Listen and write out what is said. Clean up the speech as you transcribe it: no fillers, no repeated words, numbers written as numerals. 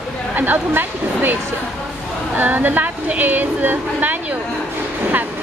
And automatic switch. The left is manual type.